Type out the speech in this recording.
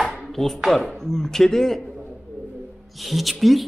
Dostlar, ülkede hiçbir